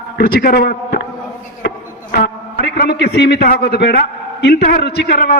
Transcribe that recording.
ರುಚಿಕರವಾದ ಕಾರ್ಯಕ್ರಮಕ್ಕೆ ಸೀಮಿತ ಆಗೋದು ಬೇಡ. ಇಂತಹ ರುಚಿಕರವಾದ.